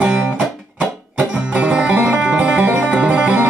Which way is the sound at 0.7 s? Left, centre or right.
Right.